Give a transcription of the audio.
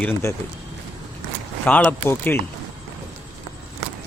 இருந்தது. காலப்போக்கில்.